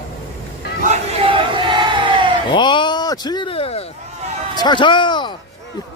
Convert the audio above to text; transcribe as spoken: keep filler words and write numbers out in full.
와, 지기네. 차차.